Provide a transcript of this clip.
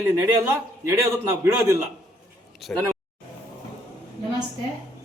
ನಡೆಯಲ್ಲ, ನಡೆಯೋದಕ್ಕೆ ನಾವು ಬಿಡೋದಿಲ್ಲ. ನಮಸ್ತೆ.